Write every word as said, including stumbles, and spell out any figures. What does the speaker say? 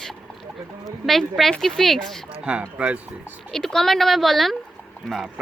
ভাই, প্রাইস কি ফিক্সড? হ্যাঁ, প্রাইস ফিক্সড। একটু কমায় টমায় বলেন। না।